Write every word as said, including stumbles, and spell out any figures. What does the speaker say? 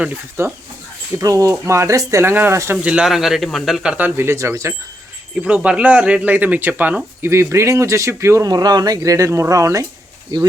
Twenty fifth. ఇప్పుడు మా address Telangana రాష్ట్రం, జిల్లా రంగారెడ్డి, మండల్ కడ్తాల్, విలేజ్ రవిచంద్. ఇప్పుడు బర్ల రేట్లు అయితే మీకు చెప్పాను. ఇవి బ్రీడింగ్ వచ్చేసి ప్యూర్ ముర్రా ఉన్నాయి, గ్రేడెడ్ ముర్రా ఉన్నాయి ఇవి.